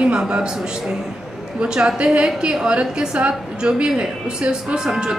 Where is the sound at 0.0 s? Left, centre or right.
Right.